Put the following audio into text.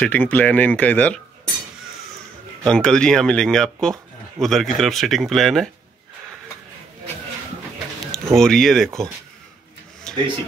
Sitting plan है इनका इधर, अंकल जी यहाँ मिलेंगे आपको, उधर की तरफ सिटिंग प्लान है। और ये देखो। देसी।